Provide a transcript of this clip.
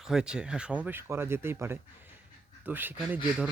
হয়েছে। হ্যাঁ, সমাবেশ করা যেতেই পারে। তো সেখানে যে ধরনের।